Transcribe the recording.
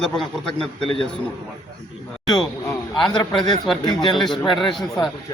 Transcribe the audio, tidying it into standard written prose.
సందర్భంగా కృతజ్ఞత తెలియజేస్తున్నాం. Andhra Pradesh working journalist federation.